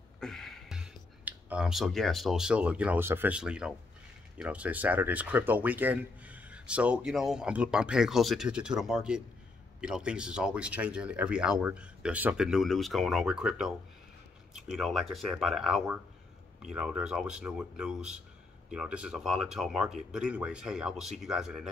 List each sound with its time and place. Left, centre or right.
0.2 s speech: centre